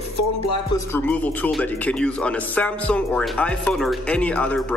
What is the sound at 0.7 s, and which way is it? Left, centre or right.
Speech, centre.